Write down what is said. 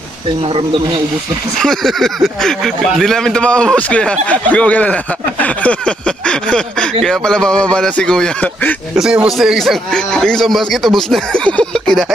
Kaya naramdaman niya, ubos na. Hindi namin ito maubos, kuya. Huwag mag-alala. Kaya pala bababa na si kuya. Kasi ubos na yung isang basket, ubos na. Kinain.